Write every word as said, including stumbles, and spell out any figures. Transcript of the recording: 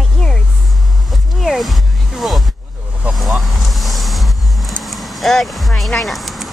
My ears. It's weird. Yeah, you can roll up your window, it'll help a lot. Okay, fine, why not?